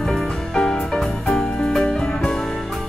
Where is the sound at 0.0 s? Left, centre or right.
Centre.